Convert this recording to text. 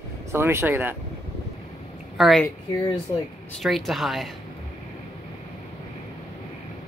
So let me show you that. All right, here's like straight to high.